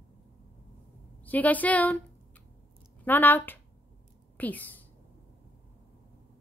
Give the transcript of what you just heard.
See you guys soon. None out. Peace.